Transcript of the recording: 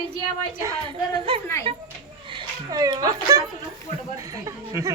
जेवायची गरजच नाही. हसूनच पोट भरतंय.